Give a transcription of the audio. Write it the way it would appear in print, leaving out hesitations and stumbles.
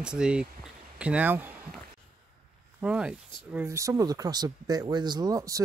To the canal. Right, we've stumbled across a bit where there's lots